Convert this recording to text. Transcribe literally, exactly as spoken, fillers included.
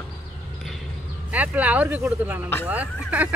Apple அவருக்கு கொடுத்துடலாம் நம்ம.